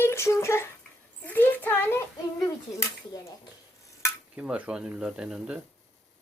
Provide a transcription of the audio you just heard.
Çünkü bir tane ünlü bitirmesi gerek. Kim var şu an ünlülerden en önde?